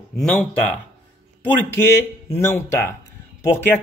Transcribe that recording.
Não tá. Por que não tá? Porque